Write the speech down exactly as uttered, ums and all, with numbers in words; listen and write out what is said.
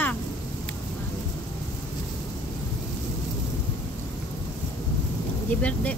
Di birthday.